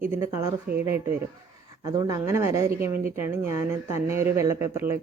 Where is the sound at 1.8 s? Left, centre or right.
Centre.